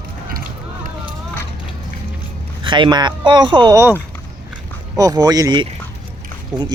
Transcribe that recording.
ใครมา โอ้โห โอ้โห อีหลี อุ๋ง